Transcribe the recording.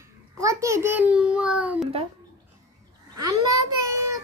প্রতিদিন আমাদের।